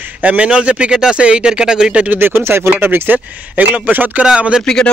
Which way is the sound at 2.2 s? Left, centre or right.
Right.